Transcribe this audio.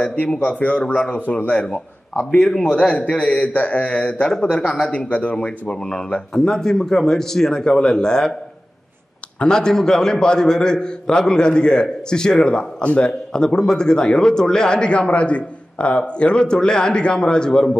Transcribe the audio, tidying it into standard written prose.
திமுக ஃபேவரபுளான ஒரு சூழல் தான் இருக்கும். அப்படி இருக்கும்போது அது தடுப்பதற்கு அதிமுக அது ஒரு முயற்சி பண்ணணும்ல. அதிமுக முயற்சி எனக்கு கவலை இல்லை. அதிமுகவிலையும் பாதி பேர் ராகுல் காந்திக்கு சிஷ்யர்கள் தான். அந்த அந்த குடும்பத்துக்கு தான். 71 ஆண்டி காமராஜ், 71 ஆண்டி காமராஜ் வரும்போது.